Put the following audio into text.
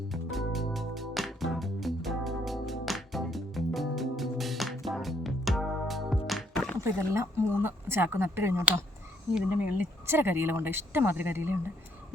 അപ്പോൾ ഇതെല്ലാം 3 ചാക്ക് നട്ട് കഴിഞ്ഞു കേട്ടോ. ഇനി ഇതിന്റെ മുകളിൽ ഇച്ചിരി കരിയില കൊണ്ട്, ഇഷ്ടമാതിരി കരിയിലുണ്ട്.